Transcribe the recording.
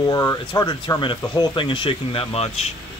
Or it's hard to determine if the whole thing is shaking that much.